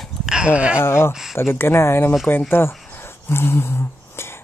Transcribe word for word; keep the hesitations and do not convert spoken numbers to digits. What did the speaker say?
Oo, oo, pagod ka na. Ayaw na magkwento.